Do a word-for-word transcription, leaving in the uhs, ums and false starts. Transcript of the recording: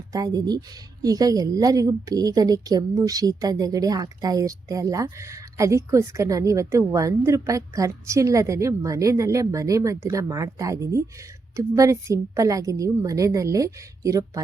ಇದ್ದೀನಿ. ಈಗ ಎಲ್ಲರಿಗೂ ಬೇಗನೆ ಕೆಮ್ಮು, ಶೀತ, ನೆಗಡಿ ಆಗ್ತಾ ಇರುತ್ತೆ ಅಲ್ಲ, ಅದಕ್ಕೋಸ್ಕರ ನಾನು ಇವತ್ತು ಒಂದು ರೂಪಾಯಿ ಖರ್ಚಿಲ್ಲದೇ ಮನೆಯಲ್ಲೇ ಮನೆ ಮದ್ದನ್ನು ಮಾಡ್ತಾಯಿದ್ದೀನಿ. ತುಂಬಾ ಸಿಂಪಲ್ಲಾಗಿ ನೀವು ಮನೆಯಲ್ಲೇ ಇರೋ.